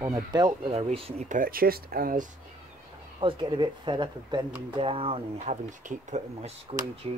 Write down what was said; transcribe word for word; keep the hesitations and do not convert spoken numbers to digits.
On a belt that I recently purchased, as I was getting a bit fed up of bending down and having to keep putting my squeegee.